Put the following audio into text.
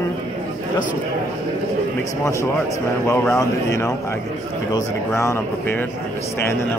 That's mixed martial arts, man. Well-rounded, you know. If it goes to the ground, I'm prepared. If it's standing,